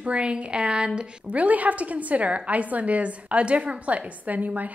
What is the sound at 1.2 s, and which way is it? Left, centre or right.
A woman's voice, right.